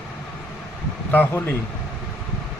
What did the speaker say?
তাহলে।